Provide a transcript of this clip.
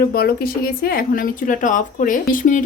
বলক এসে গেছে। এখন আমি চুলাটা অফ করে 20 মিনিট।